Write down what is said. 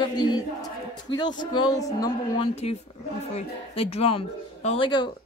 Of the Tweedle Squirrels number 1, 2, and 3. The drums. The Lego.